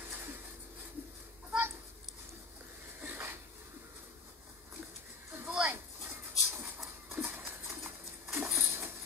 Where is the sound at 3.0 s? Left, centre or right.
Right.